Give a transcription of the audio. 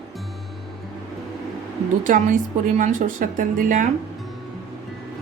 2 চামচ পরিমাণ সরষের তেল দিলাম।